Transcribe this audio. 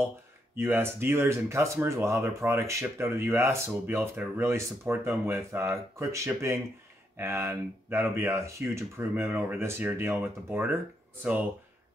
US dealers and customers will have their products shipped out of the US, so we'll be able to really support them with quick shipping, and that'll be a huge improvement over this year dealing with the border. So.